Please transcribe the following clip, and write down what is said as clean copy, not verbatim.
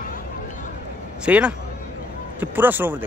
सही है ना? ये पूरा सरोवर देखो।